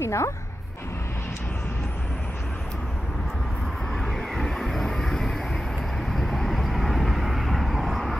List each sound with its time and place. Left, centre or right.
0.0 s bow-wow: left
3.9 s vehicle: centre